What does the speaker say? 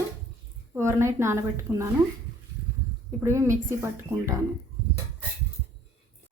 Over night నానబెట్టుకున్నాను. ఇప్పుడు ఇవి mixie పట్టుకుంటాను.